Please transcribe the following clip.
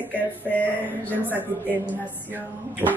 Ce qu'elle fait, j'aime sa détermination.